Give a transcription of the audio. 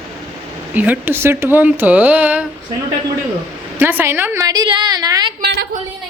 ಎಷ್ಟು ಸಿಟ್ಟು ಬಂತು. ಸೈನ್ ಔಟ್ ಯಾಕೆ ಮಾಡಿದ್ದು? ನಾ ಸೈನ್ ಔಟ್ ಮಾಡಿಲ್ಲ. ನಾ ಯಾಕೆ ಮಾಡಕ್ ಹೋಲಿ?